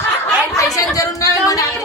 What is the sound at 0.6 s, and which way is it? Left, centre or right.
Speech, left.